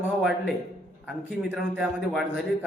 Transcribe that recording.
भाव वाढले, आणखी मित्रांनो त्यामध्ये वाढ झाली.